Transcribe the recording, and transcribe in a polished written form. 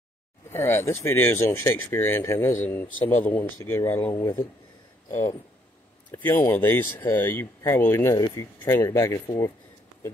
Alright, this video is on Shakespeare antennas and some other ones to go right along with it. If you own one of these, you probably know if you trailer it back and forth, the